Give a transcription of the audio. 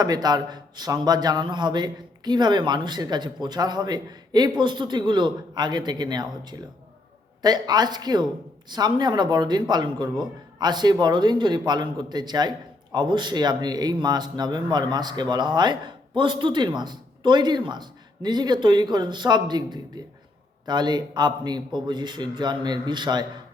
তার সংবাদ জানানো হবে, কিভাবে মানুষের কাছে প্রচার হবে, এই প্রস্তুতিগুলো আগে থেকে নেওয়া হচ্ছিল। তাই আজকেও সামনে আমরা বড়দিন পালন করব, আর সেই বড়দিন যদি পালন করতে চাই, অবশ্যই আপনি এই মাস নভেম্বর মাসকে বলা হয় প্রস্তুতির মাস, তৈরির মাস। নিজেকে তৈরি করুন সব দিক দিয়ে, তাহলে আপনি প্রভু যিশুর জন্মের বিষয়।